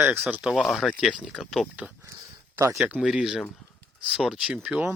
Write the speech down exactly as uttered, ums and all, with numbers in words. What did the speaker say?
Як сортова агротехніка. Тобто, так як ми ріжемо сорт чемпіон,